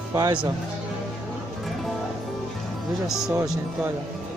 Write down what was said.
Faz, ó. Veja só, gente, olha.